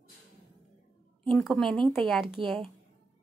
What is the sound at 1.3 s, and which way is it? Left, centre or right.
Speech, centre.